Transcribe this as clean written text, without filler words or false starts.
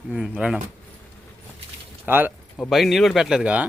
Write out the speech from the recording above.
రండి. బయట నీళ్ళు కూడా పెట్టలేదుగా.